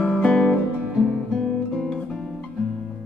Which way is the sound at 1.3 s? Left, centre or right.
Centre.